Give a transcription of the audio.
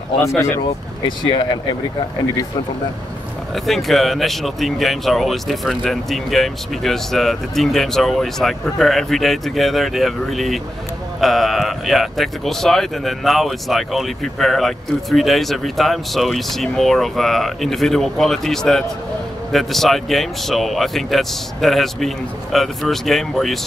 On Last question. Europe, Asia, and America, any different from that? I think national team games are always different than team games because the team games are always like prepare every day together. They have a really, yeah, tactical side, and then now it's like only prepare like 2-3 days every time. So you see more of individual qualities that decide games. So I think that has been the first game where you